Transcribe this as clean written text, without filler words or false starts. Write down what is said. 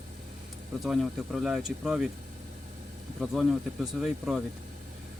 Продзвонювати управляючий провід, продзвонювати плюсовий провід.